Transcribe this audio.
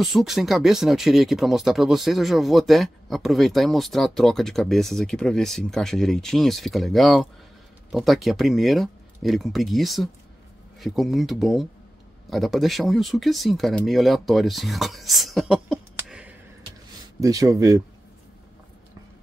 Ryusuke sem cabeça, né? Eu tirei aqui pra mostrar pra vocês. Eu já vou até aproveitar e mostrar a troca de cabeças aqui pra ver se encaixa direitinho, se fica legal. Então tá aqui a primeira, ele com preguiça. Ficou muito bom. Aí dá pra deixar um Ryusuke assim, cara, meio aleatório assim a coleção. Deixa eu ver.